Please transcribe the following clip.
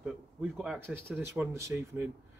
But we've got access to this one this evening.